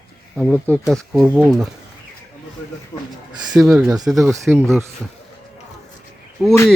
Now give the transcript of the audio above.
আমরা তো কাজ করবো না। সিমের গাছ, এই দেখো সিম ধরছে। উরি।